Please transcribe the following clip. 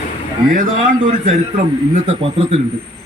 ഏതാണ്ടൊരു ചരിത്രം ഇന്നത്തെ പത്രത്തിലുണ്ട്.